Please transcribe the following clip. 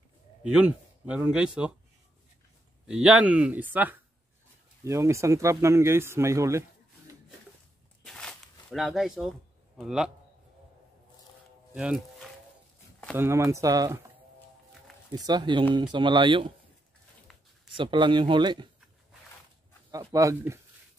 Yun, meron guys oh. Ayan, isa. Yung isang trap namin guys, may huli. Wala guys oh. Wala. Yan. Ito naman sa isa, yung sa malayo. Isa pa lang yung huli. Kapag